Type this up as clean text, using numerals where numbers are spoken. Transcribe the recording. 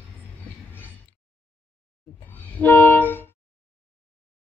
(no speech)